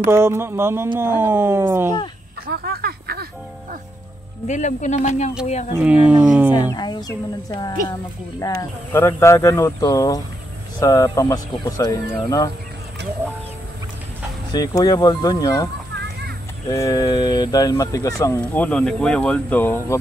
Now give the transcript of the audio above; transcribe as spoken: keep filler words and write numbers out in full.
Pa, ma- mama mo. Hindi, love ko naman yan, kuya, kasi nga lang minsan ayaw sumunod sa magulang. Karagdagan no to sa pamasko ko sa inyo, no? Si Kuya Waldo nyo, eh, dahil matigas ang ulo ni Kuya Waldo, wag